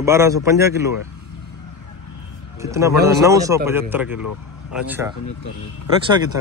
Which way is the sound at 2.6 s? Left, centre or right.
Centre.